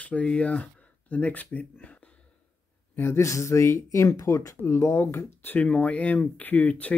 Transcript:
The next bit. Now this is the input log to my MQT.